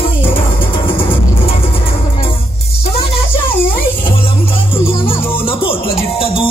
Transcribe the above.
పొలం గట్టు దుమ్ములోన పోట్ల గిట్ట.